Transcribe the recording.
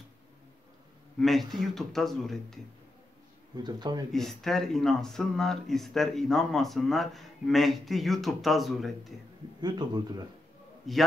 Mehdi YouTube'da zuhur etti. YouTube'da mı etti? İster inansınlar, ister inanmasınlar, Mehdi YouTube'da zuhur etti. YouTuber'dılar.